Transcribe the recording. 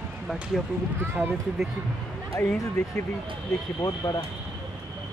बाकी आप लोग दिखा देते, देखिए यहीं से देखिए बहुत बड़ा।